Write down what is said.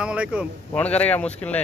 अस्सलाम। फोन करेगा, मुश्किल नहीं।